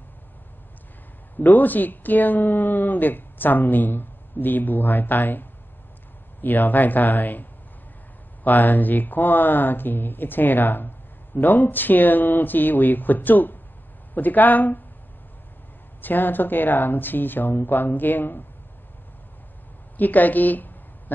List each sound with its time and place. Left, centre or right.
1.4 s a woman's voice: left
8.5 s a woman's voice: left
16.0 s a woman's voice: left
20.0 s a woman's voice: left